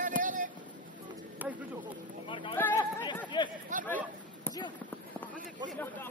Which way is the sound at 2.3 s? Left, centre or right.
Left.